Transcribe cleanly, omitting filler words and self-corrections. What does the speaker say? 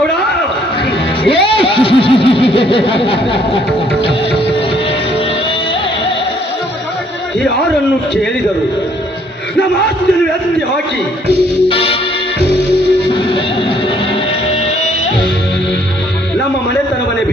ಯಾರನ್ನು ಕೇಳಿದರು ನಮ್ಮ ಆಸ್ತಿಯನ್ನು ಎತ್ತಿ ಹಾಕಿ ನಮ್ಮ ಮನೆತನವನ್ನೇ.